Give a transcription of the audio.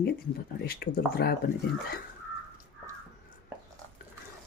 ತಿನ್ಬೋದು ನೋಡಿ, ಎಷ್ಟು ಉದುರುದ್ರಾಗಿ ಬಂದಿದೆ ಅಂತ.